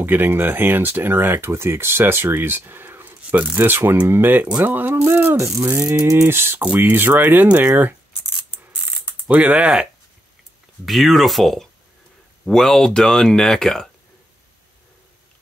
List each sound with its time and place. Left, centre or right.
0.0 s speech: right
5.8 s a sound: centre
6.0 s a sound: right
6.3 s speech: right
9.3 s speech: centre
10.9 s speech: centre